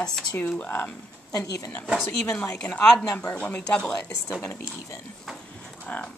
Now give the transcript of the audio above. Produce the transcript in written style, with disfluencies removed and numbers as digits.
Us to an even number. So even like an odd number, when we double it, is still going to be even.